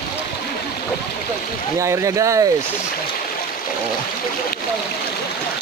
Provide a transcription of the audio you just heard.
Ini airnya guys. Oh.